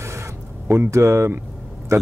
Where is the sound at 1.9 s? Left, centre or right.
Right.